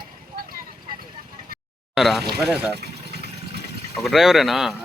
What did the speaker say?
ఒకరే సార్. ఒక డ్రైవరేనా?